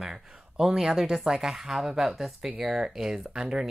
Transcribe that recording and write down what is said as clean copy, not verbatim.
Only other dislike I have about this figure is underneath.